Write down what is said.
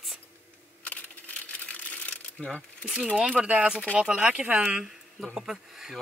Ja. Misschien gewoon voor dat zo te laten lijken van de poppen.